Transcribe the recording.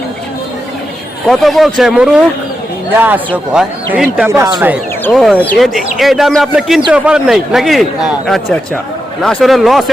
কত বলছে মোরগ? 3টা 500। ও, এই দামে আপনি কিনতেও পারেন নাই নাকি? আচ্ছা আচ্ছা, না আসলে লস।